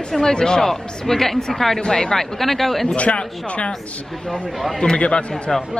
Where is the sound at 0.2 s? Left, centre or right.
Left.